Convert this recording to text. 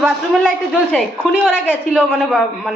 বাথরুমের লাইটটা জ্বলছে, এক্ষুনি ওরা গেছিল মানে।